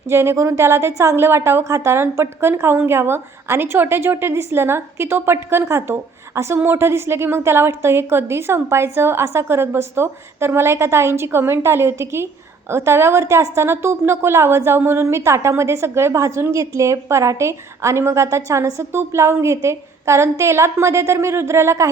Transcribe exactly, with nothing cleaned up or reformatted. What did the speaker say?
जेणेकरून त्याला ते चांगलं वाटावं खाताना आणि पटकन खाऊन घ्यावं. आणि छोटे छोटे दिसलं ना की तो पटकन खातो, असं मोठं दिसलं की मग त्याला वाटतं हे कधी संपायचं, असा करत बसतो. तर मला एका ताईंची कमेंट आली होती की तव्यावरती असताना तूप नको लावत जाऊ, म्हणून मी ताटामध्ये सगळे भाजून घेतले पराठे आणि मग आता छान असं तूप लावून घेते, कारण तेलातमध्ये तर मी रुद्राला काही.